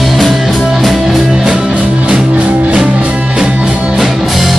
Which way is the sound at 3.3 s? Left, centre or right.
Right.